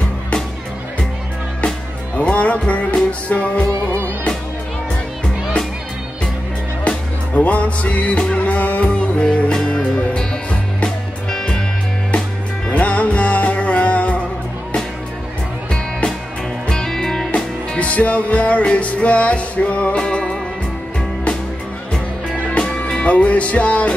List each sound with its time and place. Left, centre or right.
2.1 s music: left
7.3 s music: left
11.2 s music: centre
12.7 s music: left
16.6 s music: centre
17.7 s music: left
22.5 s music: left